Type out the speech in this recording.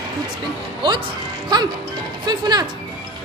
Gut Spin. Und? Komm! 500!